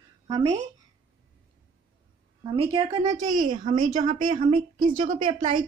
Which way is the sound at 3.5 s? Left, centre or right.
Right.